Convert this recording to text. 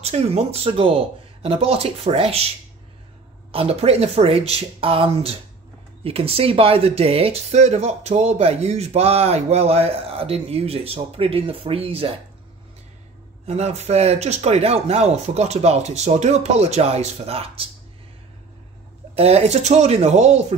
2 months ago, and I bought it fresh and I put it in the fridge, and you can see by the date, 3rd of October, used by, well, I didn't use it, so I put it in the freezer. And I've just got it out now. I forgot about it, so I do apologise for that. It's a toad in the hole from